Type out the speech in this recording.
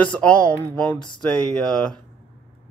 This arm won't stay.